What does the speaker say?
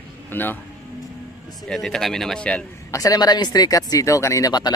Ano? Yeah, dito kami namasyal. Actually, maraming street cats dito. Kanina pa talaga.